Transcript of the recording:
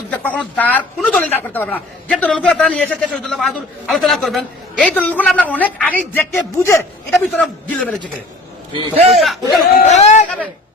কখনো কোনো দলিল দাঁড় করতে পারবে না। যে দলিলগুলো তারা নিয়ে এসেছে, শহীদুল্লাহ বাহাদুর আলোচনা করবেন, এই দলিলগুলো আমরা অনেক আগেই দেখে বুঝে এটা ভিতরে গিলে ফেলেছে।